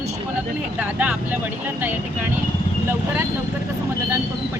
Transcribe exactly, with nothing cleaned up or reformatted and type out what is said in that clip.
दृष्टिकोनातून हे दादा आपल्या वडिलांना या ठिकाणी लवकरात लवकर कसं मतदान करून.